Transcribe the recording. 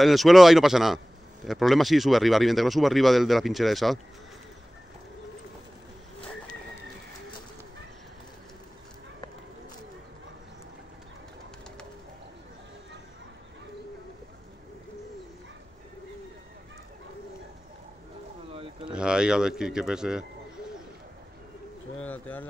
En el suelo ahí no pasa nada. El problema sí sube arriba, mientras no sube arriba de la pinchera esa. Ahí a ver qué pese.